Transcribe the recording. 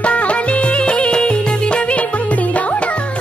वाली नवी नवी बंगडी.